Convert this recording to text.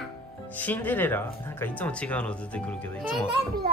シンデレラ？なんかいつも違うの出てくるけど、いつも。